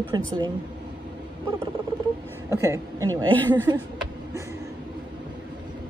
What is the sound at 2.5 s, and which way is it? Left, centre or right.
A woman's voice, centre.